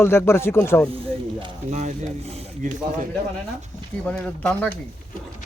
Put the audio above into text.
একবারে চিকন চাউল। না, কি মানে দামটা কি?